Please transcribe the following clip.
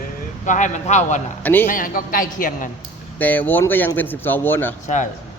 ก็ให้มันเท่ากันอ่ะ อันนี้ ไม่งั้นก็ใกล้เคียงกัน แต่โวลต์ก็ยังเป็น 12 โวลต์เหรอ ใช่